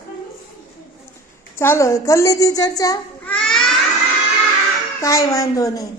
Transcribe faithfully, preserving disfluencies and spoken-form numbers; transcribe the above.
ચાલો, કરી લીધી ચર્ચા? કાંઈ વાંધો નહીં.